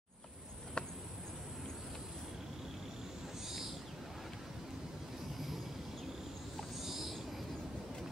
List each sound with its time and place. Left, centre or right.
0.8 s insect: left
6.8 s owl: centre